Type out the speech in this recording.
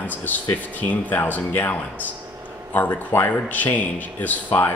Is 15,000 gallons. Our required change is 5.